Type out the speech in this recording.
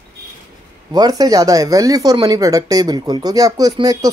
worth से ज़्यादा है, value for money product है ये बिल्कुल, क्योंकि आपको इसमें एक तो